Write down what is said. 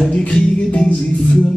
Die Kriege, die sie führen.